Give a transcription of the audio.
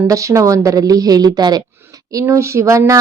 ಸಂದರ್ಶನವೊಂದರಲ್ಲಿ ಹೇಳಿದ್ದಾರೆ. ಇನ್ನು ಶಿವಣ್ಣ.